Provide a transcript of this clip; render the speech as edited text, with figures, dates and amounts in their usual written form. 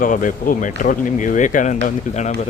ತಗೋಬೇಕು. ಮೆಟ್ರೋಲಿ ನಿಮಗೆ ವಿವೇಕಾನಂದ ಒಂದು ನಿಲ್ದಾಣ ಬರುತ್ತೆ.